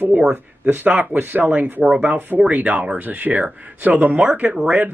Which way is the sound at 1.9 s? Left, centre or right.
Right.